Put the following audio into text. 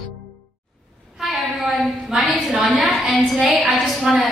Hi everyone, my name's Ananya, and today I just want to